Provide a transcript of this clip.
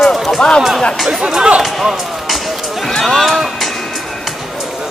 봐봐, 그냥.